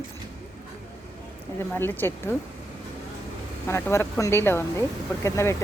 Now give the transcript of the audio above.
ఇది మల్లి చెట్టు, మొన్నటి వరకు కుండీలో ఉంది, ఇప్పుడు కింద పెట్టి.